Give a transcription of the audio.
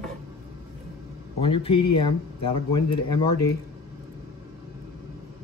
On your PDM, that'll go into the MRD.